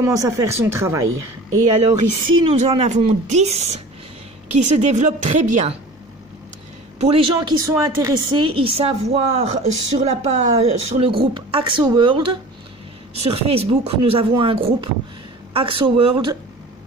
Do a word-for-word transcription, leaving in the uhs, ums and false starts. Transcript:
Commence à faire son travail. Et alors ici, nous en avons dix qui se développent très bien. Pour les gens qui sont intéressés, ils savent voir sur la page, sur le groupe Axo World. Sur Facebook, nous avons un groupe Axo World.